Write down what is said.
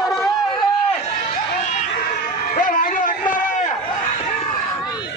गाडी.